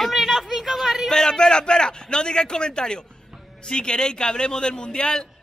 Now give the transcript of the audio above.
Hombre, no, 5 más arriba. Espera, espera, espera. No digáis comentario. Si queréis que hablemos del mundial,